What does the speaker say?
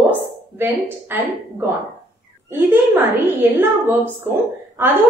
Goes, went and gone. இதே மாதிரி எல்லா வேர்ப்ஸ்க்கும் அதோட